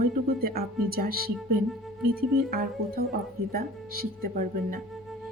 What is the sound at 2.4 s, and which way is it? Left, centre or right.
Speech, right.